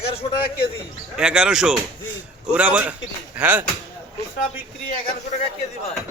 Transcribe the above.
1100 টাকা কেজি। 1100। ওরা আবার, হ্যাঁ, খুচরা বিক্রি 1100 টাকা কেজি ভাই।